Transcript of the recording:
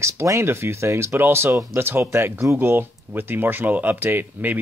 Explained a few things, but also let's hope that Google, with the Marshmallow update, maybe